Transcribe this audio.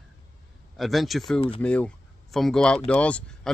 Adventure food meal from Go Outdoors.